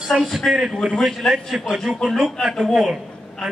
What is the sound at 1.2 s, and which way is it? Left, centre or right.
Speech, centre.